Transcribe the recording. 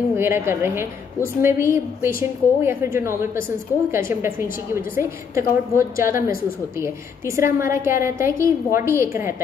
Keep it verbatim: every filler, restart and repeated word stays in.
वगैरह कर रहे हैं, उसमें भी पेशेंट को या फिर जो नॉर्मल पर्सन को कैल्शियम डेफिशिएंसी की वजह से थकावट बहुत ज़्यादा महसूस होती है। तीसरा हमारा क्या रहता है कि बॉडी एक रहता है।